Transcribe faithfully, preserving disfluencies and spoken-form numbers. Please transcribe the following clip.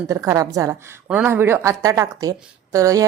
नंतर खराब झाला, म्हणून हा व्हिडिओ आत्ता टाकते. तर ह्या.